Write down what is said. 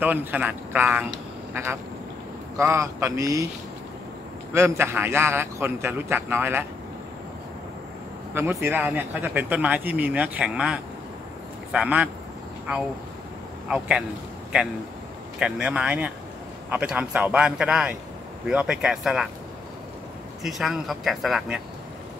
ต้นขนาดกลางนะครับ ก็ตอนนี้ เริ่มจะหายากแล้วคนจะรู้จักน้อยแล้ว ละมุดศิลาเนี่ยเขาจะเป็นต้นไม้ที่มีเนื้อแข็งมาก สามารถเอาแก่นเนื้อไม้เนี่ยเอาไปทำเสาบ้านก็ได้ หรือเอาไปแกะสลัก ที่ช่างเขาแกะสลักเนี่ย